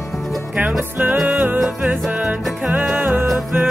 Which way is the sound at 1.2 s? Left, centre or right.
Right.